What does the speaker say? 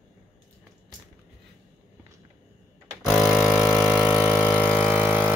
(no speech)